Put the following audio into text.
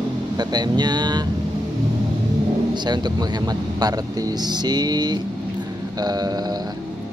PPM-nya saya untuk menghemat partisi.